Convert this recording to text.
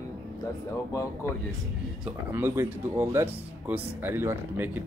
That's our balcony. Yes. So I'm not going to do all that because I really wanted to make it.